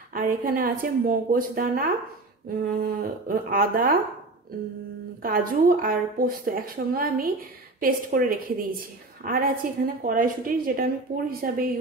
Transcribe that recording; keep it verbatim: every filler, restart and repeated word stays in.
আর এখানে আছে মগজদানা, আদা, কাজু আর পোস্ত একসঙ্গে আমি পেস্ট করে রেখে দিয়েছি। আর আছে এখানে কড়াইশুঁটি, যেটা আমি পুর হিসাবে।